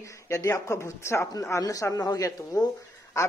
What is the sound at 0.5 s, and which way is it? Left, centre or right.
Speech, left.